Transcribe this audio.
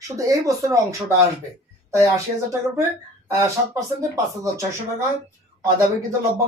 শুধু এই বছরের অংশটা আসবে। তাই 80,000 টাকার উপরে 7%-এ 5,600 টাকা হয়। অদাবিকৃত লভ্যাংশ।